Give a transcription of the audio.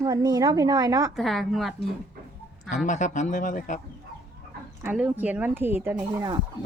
งวดนี้เนาะพี่น้อยเนาะ จ้างวดนี้ หันมาครับหันเลยมาเลยครับ ลืมเขียนวันที่ตัวนี้พี่น้อง